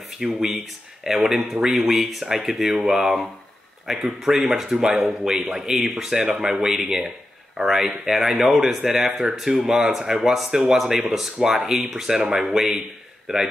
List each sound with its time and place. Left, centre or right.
0.2 s speech: centre
8.8 s speech: centre
9.1 s speech: centre
12.4 s speech: centre